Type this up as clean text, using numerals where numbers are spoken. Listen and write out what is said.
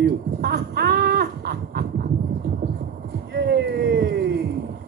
You. Yay!